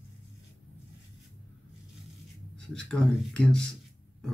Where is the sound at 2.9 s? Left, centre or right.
Centre.